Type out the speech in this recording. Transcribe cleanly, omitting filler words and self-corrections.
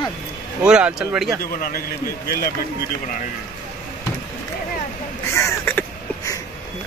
और हाल चाल बढ़िया। वीडियो बनाने के लिए, बेला वीडियो बनाने के लिए।